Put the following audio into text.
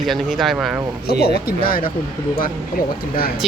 อีกอันหนึงที่ได้มาครับผม เขาบอกว่ากินได้นะคุณรู้ป่ะเขาบอกว่ากินได้